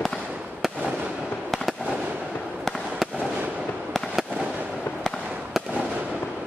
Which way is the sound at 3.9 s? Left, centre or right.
Centre.